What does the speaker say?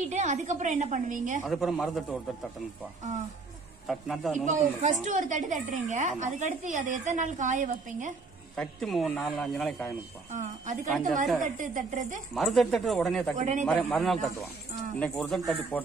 அதுக்கப்புறம் என்ன பண்ணுவீங்க? அதுக்கப்புறம் மருதட்டு ஒரு தட்டு தட்டணும்ப்பா. தட்டினா தான் இப்போ ஃபர்ஸ்ட் ஒரு தட்டு தட்டுறீங்க, அதுக்கடுத்து அதை எத்தனை நாள் காய வைப்பீங்க? தட்டி 3 4 5 நாளைக்கு காயணும்ப்பா. அதுக்கடுத்து மறுதட்டு தட்டுறது? மறுதட்டு தட்டுறது உடனே தட்டு, மறுநாள் தட்டுவோம். இன்னைக்கு ஒரு தட்டு தட்டி போட்டு.